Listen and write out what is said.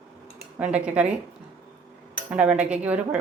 വെണ്ടയ്ക്കക്കറി വേണ്ട, വെണ്ടയ്ക്കയ്ക്ക് ഒരു